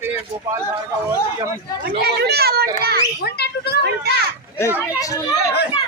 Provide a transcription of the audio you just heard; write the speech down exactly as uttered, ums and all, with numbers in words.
गोपाल भार्गव और भी हम लोगों से बात करेंगे।